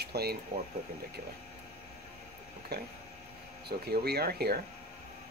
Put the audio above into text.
Plane or perpendicular. Okay, so here we are here.